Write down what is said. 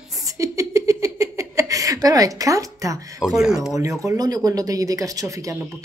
Sì. Però è carta con Oliata. l'olio quello dei carciofi che hanno buttato.